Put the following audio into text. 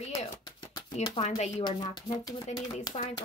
You find that you are not connecting with any of these signs.